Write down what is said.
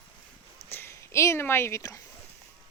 І немає вітру.